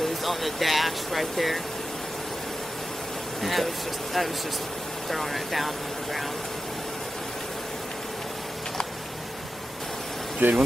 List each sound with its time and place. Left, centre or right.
0.0 s speech: centre
3.4 s speech: centre
10.4 s speech: right